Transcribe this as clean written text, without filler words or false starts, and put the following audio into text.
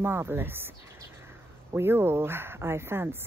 Marvellous. We all, I fancy,